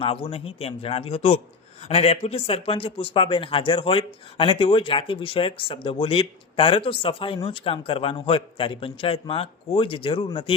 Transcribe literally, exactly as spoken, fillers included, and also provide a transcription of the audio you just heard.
આવવું નહીં તેમ જણાવ્યું હતું. અને ડેપ્યુટી સરપંચ પુષ્પાબેન હાજર હોય અને તેઓએ જાતિ વિષયક શબ્દ બોલી, તારે તો સફાઈનું જ કામ કરવાનું હોય, તારી પંચાયતમાં કોઈ જ જરૂર નથી.